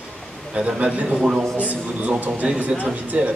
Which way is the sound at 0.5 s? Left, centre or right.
Right.